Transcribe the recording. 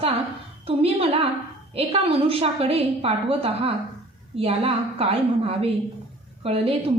तुम्ही मला एका मनुष्याकडे पाठवत आहात, याला काय म्हणावे? कळले?